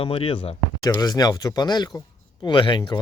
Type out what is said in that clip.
Самореза. Я вже зняв цю панельку, легенько.